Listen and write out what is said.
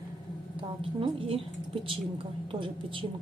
Так, ну і печінка. Теж печінку.